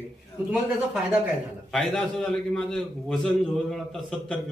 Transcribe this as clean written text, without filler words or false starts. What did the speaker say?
मग तुम्हाला त्याचा फायदा काय झाला? फायदा असं झाला की माझं वजन जवळजवळ आता 70.